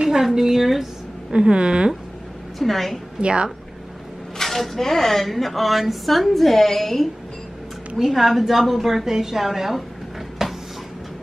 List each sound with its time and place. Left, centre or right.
0.2 s a woman's voice: centre
1.3 s a woman's voice: right
2.6 s speech: centre
3.2 s a woman's voice: right
4.4 s speech: centre
10.4 s a sound: centre